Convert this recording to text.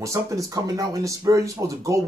When something is coming out in the spirit, you're supposed to go.